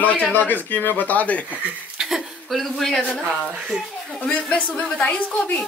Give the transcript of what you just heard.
चिल्ला की स्कीम है बता दे। बोले तो भूल गया था ना। हाँ। मैं सुबह बताई इसको अभी।